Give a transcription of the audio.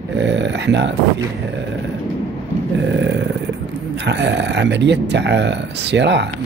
إحنا فيه عملية تاع صراع.